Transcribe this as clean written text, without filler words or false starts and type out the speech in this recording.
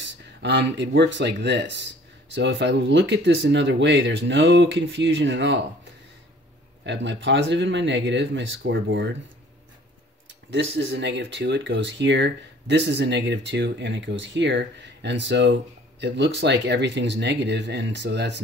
It works like this. So if I look at this another way, there's no confusion at all. I have my positive and my negative, my scoreboard. This is a negative 2, it goes here. This is a negative 2, and it goes here. And so it looks like everything's negative, and so that's